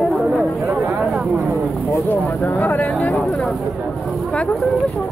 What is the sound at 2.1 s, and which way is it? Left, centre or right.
Speech, left.